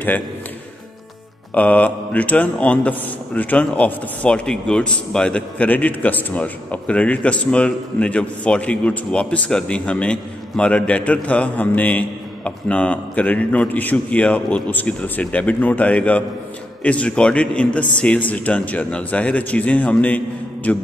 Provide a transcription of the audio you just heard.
है। Return of the faulty goods by the credit customer. अब credit customer ने जब फॉल्टी गुड्स वापस कर दी हमें, हमारा डेटर था, हमने अपना credit note issue किया और उसकी तरफ से डेबिट नोट आएगा। Is recorded in the sales return journal. जाहिर है चीज़ें हमने जो